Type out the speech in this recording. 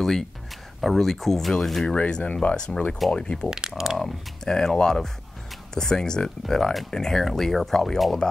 A really cool village to be raised in by some really quality people, and a lot of the things that I inherently are probably all about.